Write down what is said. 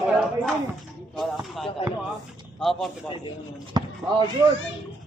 Oh, 40, 40. Oh, good.